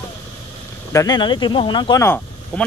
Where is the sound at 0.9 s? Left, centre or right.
Centre.